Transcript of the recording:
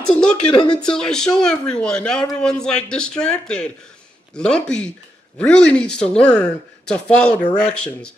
To look at him until I show everyone. Now everyone's like distracted. Lumpy really needs to learn to follow directions.